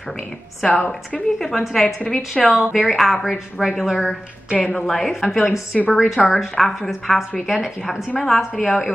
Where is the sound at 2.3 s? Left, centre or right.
Centre.